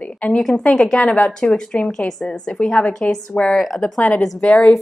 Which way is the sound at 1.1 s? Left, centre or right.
Left.